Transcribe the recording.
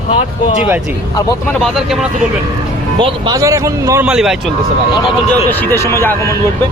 হাট। জি ভাই, জি। আর বর্তমানে বাজার কেমন আছে বলবেন? বাজার এখন নর্মালি ভাই চলতেছে ভাই। এখন যেহেতু শীতের সময় যে আগমন ঘটবে।